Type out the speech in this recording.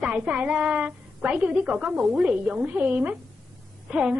大晒啦，鬼叫啲哥哥冇嚟勇氣咩？聽。